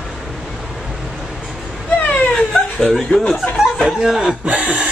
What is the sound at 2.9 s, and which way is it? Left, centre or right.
Speech, centre.